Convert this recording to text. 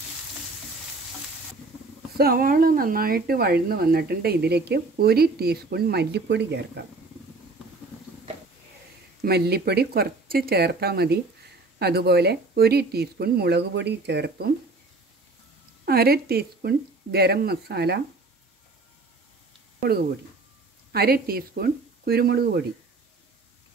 സവാള നന്നായിട്ട് വഴന്ന് വന്നിട്ടുണ്ട്. ഇതിലേക്ക് 1 ടീസ്പൂൺ മല്ലിപ്പൊടി ചേർക്കാം. മല്ലിപ്പൊടി കുറച്ച് ചേർത്താൽ മതി. അതുപോലെ 1 ടീസ്പൂൺ മുളക് പൊടി ചേർത്തും. 1/2 ടീസ്പൂൺ ഗരം മസാല, മുളക് പൊടി, 1/2 ടീസ്പൂൺ കുരുമുളക് പൊടി.